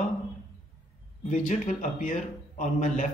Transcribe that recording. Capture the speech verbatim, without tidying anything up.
Widget will appear on my left.